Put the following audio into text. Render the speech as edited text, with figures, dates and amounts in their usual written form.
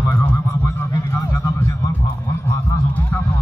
Vai, jovem para o boi, troquinho de galo que já tá presente. Bora pro atrás, o que tá pronto.